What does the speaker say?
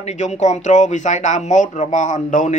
និយមគាំទ្រវិស័យដើមម៉ូដរបស់ឥណ្ឌូនេ។